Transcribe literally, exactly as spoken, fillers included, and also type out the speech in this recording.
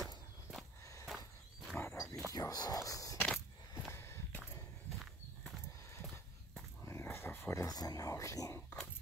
Maravillosos. En las afueras de Naolinco.